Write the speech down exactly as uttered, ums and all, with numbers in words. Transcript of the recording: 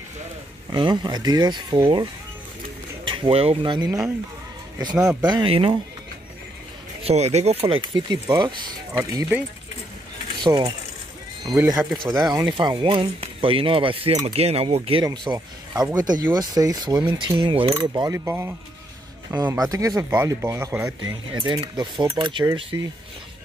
Uh, Adidas for twelve ninety-nine. It's not bad, you know. So they go for like fifty bucks on eBay. So I'm really happy for that. I only found one, but you know, if I see them again, I will get them. So I will get the U S A swimming team, whatever, volleyball. Um, I think it's a volleyball. That's what I think. And then the football jersey.